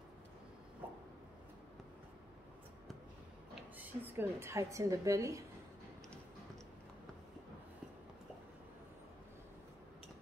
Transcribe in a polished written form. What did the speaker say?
She's going to tighten the belly.